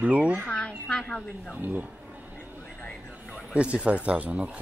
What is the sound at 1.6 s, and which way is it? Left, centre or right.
Speech, right.